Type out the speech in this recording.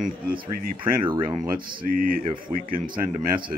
The 3D printer room. Let's see if we can send a message.